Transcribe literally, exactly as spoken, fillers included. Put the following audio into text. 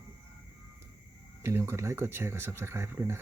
อย่าลืมกดไลค์ กดแชร์ กด Subscribe ด้วยนะครับ